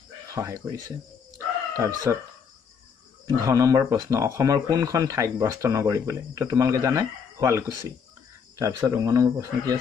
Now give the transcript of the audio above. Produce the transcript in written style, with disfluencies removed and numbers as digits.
সহায় কৰিছে। তাৰপিছত ঘ নম্বৰ প্ৰশ্ন, অসমৰ কোনখন ঠাইক বস্ত্ৰনগৰী বোলে? এইটো তোমালোকে জানাই, শুৱালকুছি। তাৰপিছত ঙ নম্বৰ প্ৰশ্ন কি আছে?